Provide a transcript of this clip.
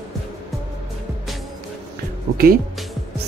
Okay.